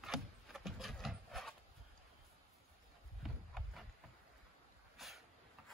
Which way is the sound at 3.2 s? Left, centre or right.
Centre.